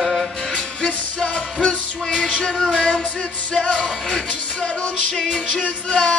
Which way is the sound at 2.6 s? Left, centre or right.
Centre.